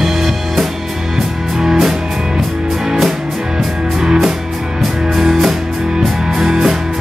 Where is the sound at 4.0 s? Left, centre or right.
Centre.